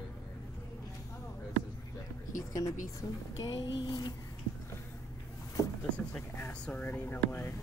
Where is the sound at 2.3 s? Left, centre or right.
Left.